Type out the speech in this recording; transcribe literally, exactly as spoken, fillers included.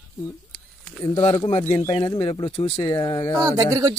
ఇంతవరకు మరి దీనిపైన అయితే మీరు ఎప్పుడు చూసి దగ్గరికి వచ్చి.